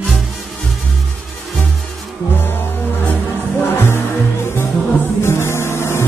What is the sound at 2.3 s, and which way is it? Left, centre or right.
Music, left.